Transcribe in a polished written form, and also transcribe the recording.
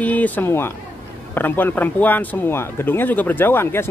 Semua perempuan-perempuan semua. Gedungnya juga berjauhan guys.